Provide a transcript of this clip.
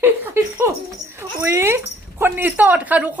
ใครโสดอุ๊ย คนนี้โสดค่ะทุก